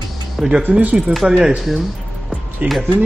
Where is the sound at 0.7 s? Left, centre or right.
Right.